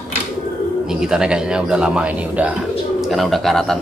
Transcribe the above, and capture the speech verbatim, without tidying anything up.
Ini gitarnya kayaknya udah lama ini, udah karena udah karatan.